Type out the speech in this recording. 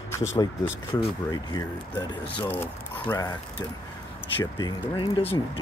Just like this curb right here that is all cracked and chipping. The rain doesn't